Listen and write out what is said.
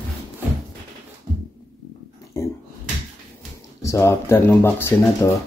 Yan. So after ng vaccine na to,